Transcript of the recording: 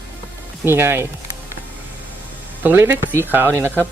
นี่ไง ตรงเล็กๆสีขาวนี่นะครับ